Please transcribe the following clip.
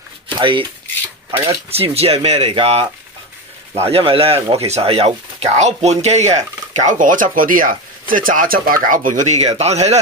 係大家知唔知係咩嚟㗎？嗱，因為咧我其實係有攪拌機嘅，攪果汁嗰啲啊，即係榨汁啊、攪拌嗰啲嘅，但係咧。